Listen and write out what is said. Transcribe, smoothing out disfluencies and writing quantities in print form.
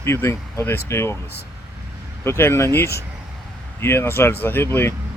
Південь Одеської області. Пекельна ніч, є, на жаль, загиблий.